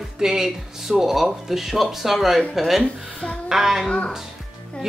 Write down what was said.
Did sort of, the shops are open and.